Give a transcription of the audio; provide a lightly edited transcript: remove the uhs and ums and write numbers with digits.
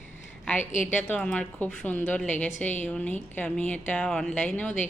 আর এটা তো আমার খুব সুন্দর লেগেছে, ইউনিক। আমি এটা অনলাইনেও।